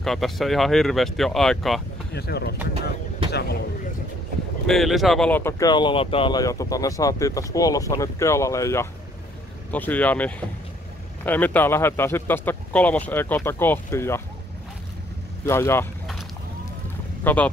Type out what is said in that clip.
Tässä ihan hirveästi on aikaa. Ja seuraavaksi mennään lisävaloille. Niin, lisävalot on keulalla täällä ja ne saatiin tässä huollossa nyt keulalle ja tosiaan niin ei mitään, lähdetään sitten tästä kolmos EK:ta kohti ja katsotaan.